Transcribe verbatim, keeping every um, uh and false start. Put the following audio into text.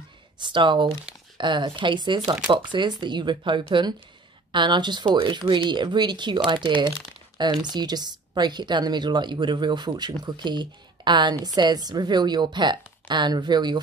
style uh, cases, like boxes that you rip open. And I just thought it was really a really cute idea. Um, so you just break it down the middle like you would a real fortune cookie, and it says reveal your pet and reveal your